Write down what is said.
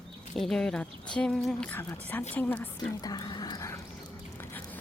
일요일 아침 강아지 산책 나왔습니다.